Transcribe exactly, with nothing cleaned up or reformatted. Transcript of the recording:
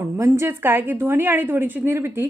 म्हणजेच काय की ध्वनी आणि ध्वनीची निर्मिती.